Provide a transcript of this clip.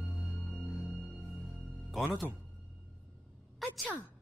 कौन हो तुम? अच्छा।